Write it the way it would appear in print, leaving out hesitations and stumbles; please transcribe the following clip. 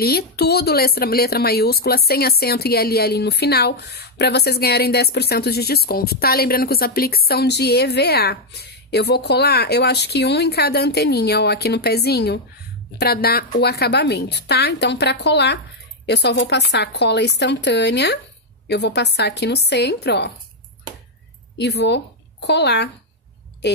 Tudo letra maiúscula, sem acento e LL no final, para vocês ganharem 10% de desconto, tá? Lembrando que os apliques são de EVA. Eu vou colar, eu acho que um em cada anteninha, ó, aqui no pezinho, pra dar o acabamento, tá? Então, pra colar, eu só vou passar cola instantânea, eu vou passar aqui no centro, ó, e vou colar.